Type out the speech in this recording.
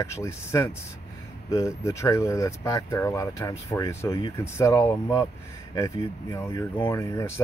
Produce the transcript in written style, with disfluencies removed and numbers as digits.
Actually sense the trailer that's back there a lot of times for you. So you can set all of them up, and if you're going and you're going to set